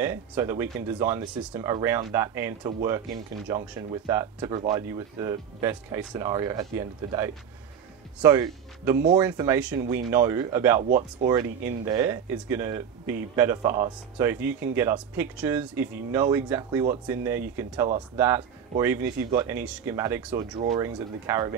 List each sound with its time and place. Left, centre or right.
0.0 s speech: centre
10.8 s speech: right
11.2 s speech: centre